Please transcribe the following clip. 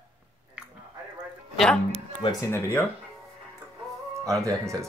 Yeah. We've seen their video. I don't think I can say this.